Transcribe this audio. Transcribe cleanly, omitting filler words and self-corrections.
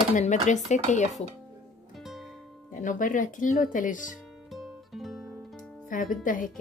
من المدرسة كيفوا لأنه برا كله تلج، فبدها هيك.